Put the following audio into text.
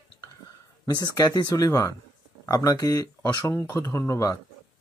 Mrs Kathy Sullivan, আপনাকে অসংখ্য ধন্যবাদ।